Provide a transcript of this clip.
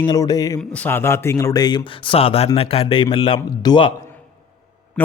ങ്ങളുടെയും സാദാത്യങ്ങളുടെയും സാധാരണക്കാരുടെയും എല്ലാം ദുആ.